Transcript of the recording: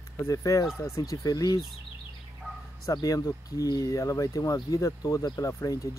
Fazer festa, sentir feliz, sabendo que ela vai ter uma vida toda pela frente.